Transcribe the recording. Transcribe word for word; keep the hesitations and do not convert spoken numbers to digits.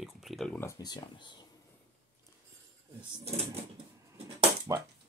Que cumplir algunas misiones. Este, bueno.